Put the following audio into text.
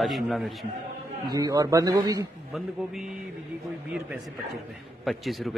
शिमला मिर्च में जी। और बंद गोभी जी? बंद गोभी भी कोई 20 रुपये से 25 रुपये। 25 रुपये।